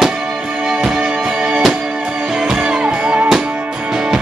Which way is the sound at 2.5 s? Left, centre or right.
Right.